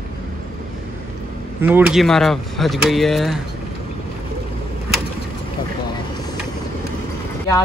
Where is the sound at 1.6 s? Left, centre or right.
Centre.